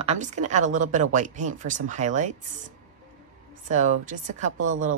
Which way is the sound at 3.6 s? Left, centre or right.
Right.